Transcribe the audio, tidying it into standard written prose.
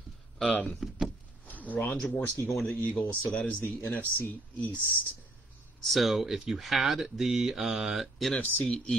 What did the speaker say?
Ron Jaworski going to the Eagles, so that is the NFC East. So if you had the NFC